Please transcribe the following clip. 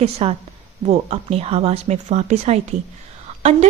के साथ वो अपने हवास में वापस आई थी। अंदर।